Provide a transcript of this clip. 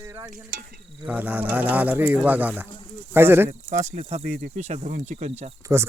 आला आला आला आला रे वाघ आला. काय झालं? कासले थात येते पिशा धरून चिकनच्या. कस?